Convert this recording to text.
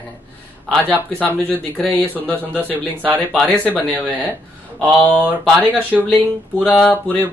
आज आपके सामने जो दिख रहे हैं ये सुंदर सुंदर शिवलिंग सारे पारे से बने हुए हैं और पारे का शिवलिंग पूरे।